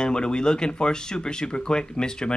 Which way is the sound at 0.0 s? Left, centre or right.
Left.